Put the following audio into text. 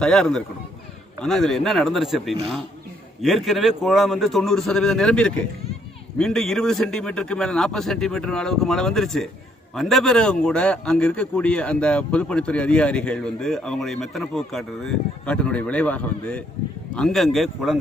தயார் இருந்திருக்கணும். ஆனால் இதில் என்ன நடந்துருச்சு அப்படின்னா, ஏற்கனவே குளம் வந்து 90% நிரம்பி இருக்கு. மீண்டும் 20 சென்டிமீட்டருக்கு மேலே 40 சென்டிமீட்டர் அளவுக்கு மழை வந்துருச்சு. வந்த பிறகும் கூட அங்கே இருக்கக்கூடிய அந்த பொதுப்பணித்துறை அதிகாரிகள் வந்து அவங்களுடைய மெத்தனப்போக்கு காட்டினுடைய விளைவாக வந்து அங்கங்கே குளங்கள்.